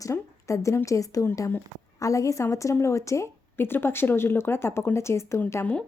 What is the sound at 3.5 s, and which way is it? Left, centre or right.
Speech, left.